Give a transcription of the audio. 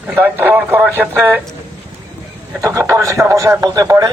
দায়িত্ব পালন করার ক্ষেত্রে এটুকু পরিষ্কার ভাষায় বলতে পারি।